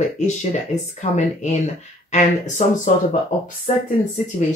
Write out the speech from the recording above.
Issue that is coming in and some sort of an upsetting situation.